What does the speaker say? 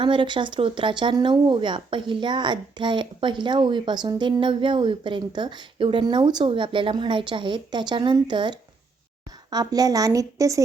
रामरक्षा स्तोत्राच्या 9 ओव्या, पहिल्या ओवीपासून ते 9व्या ओवीपर्यंत एवढ्या 9च ओव्या आपल्याला म्हणायच्या आहेत. त्याच्यानंतर आपल्याला नित्यसे.